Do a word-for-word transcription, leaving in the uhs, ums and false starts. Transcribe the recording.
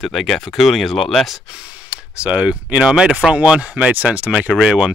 that they get for cooling is a lot less. So, you know, I made a front one, made sense to make a rear one.